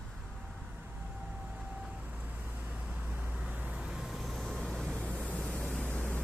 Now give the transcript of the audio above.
(no speech)